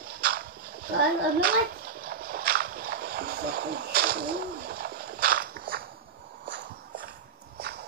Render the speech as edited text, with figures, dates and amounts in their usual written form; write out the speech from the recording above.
Guys, I'm not like exactly sure.